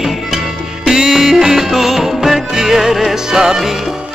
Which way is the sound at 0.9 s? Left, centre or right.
Centre.